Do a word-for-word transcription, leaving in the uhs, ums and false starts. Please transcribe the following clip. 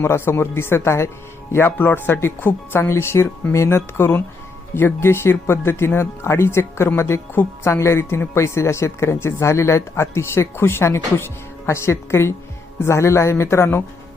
समोरासमोर दिसत आहे. या प्लॉटसाठी खूप चांगली शीर मेहनत करून योग्यशीर पद्धतीनं अडीच एकरमध्ये खूप चांगल्या रीतीने पैसे या शेतकऱ्यांचे झालेले आहेत. अतिशय खुश आणि खुश हा शेतकरी झालेला आहे मित्रांनो.